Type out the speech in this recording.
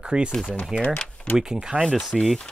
Creases in here, we can kind of see.